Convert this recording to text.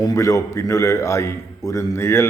മുമ്പിലോ പിന്നിലോ ആയി ഒരു നിഴൽ.